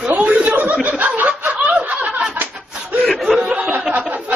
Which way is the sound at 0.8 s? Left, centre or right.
Right.